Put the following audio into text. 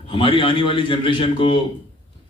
हमारी आने वाली जनरेशन को।